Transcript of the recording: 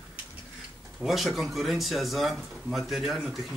Ваша конкуренція за матеріально-технічну.